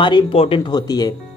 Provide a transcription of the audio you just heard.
Important होती है।